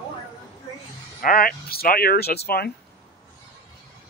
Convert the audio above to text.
All right, it's not yours. That's fine.